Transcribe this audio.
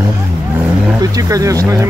Тут идти, конечно, не...